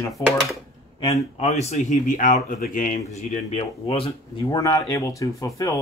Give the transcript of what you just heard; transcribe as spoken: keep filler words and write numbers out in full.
A four, and obviously he'd be out of the game because you didn't be able, wasn't you were not able to fulfill.